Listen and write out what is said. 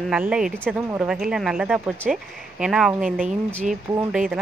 நல்லா இடித்ததும் ஒரு வகையில் நல்லதாக போச்சு. ஏன்னா அவங்க இந்த இஞ்சி பூண்டு இதெல்லாம்.